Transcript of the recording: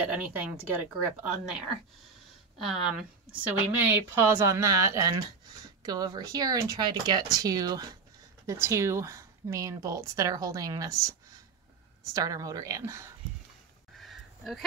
Anything to get a grip on there. So we may pause on that and go over here and try to get to the two main bolts that are holding this starter motor in.